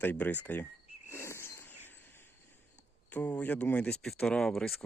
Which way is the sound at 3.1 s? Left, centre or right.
Left.